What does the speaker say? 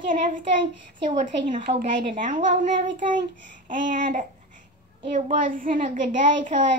And everything. So it was taking a whole day to download and everything, and it wasn't a good day because.